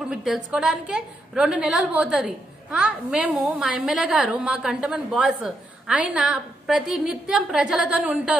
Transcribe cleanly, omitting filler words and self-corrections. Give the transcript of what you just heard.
మీకు తెలుసుకోవడానికే 2 నెలలు పోతుంది. మేము మా ఎమ్మెల్యే గారు మా కంటోన్మెంట్ బాస్, ఆయన ప్రతి నిత్యం ప్రజలతో ఉంటారు.